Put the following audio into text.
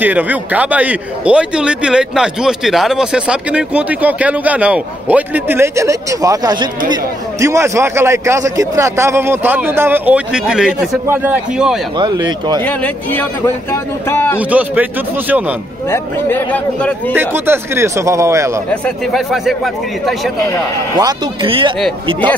Viu? Cabe aí 8 litros de leite nas duas tiradas, você sabe que não encontra em qualquer lugar não. 8 litros de leite é leite de vaca. A gente que tinha umas vacas lá em casa que tratava à vontade, não dava 8 litros de leite. Essa quadrada aqui, olha. Olha leite, olha. E é leite e outra coisa, não tá. Os dois peitos tudo funcionando. É primeira com garantia. Tem quantas crias, seu Vavá, ela? Essa aqui vai fazer 4 crias, tá enchendo já. 4 crias é. E tá.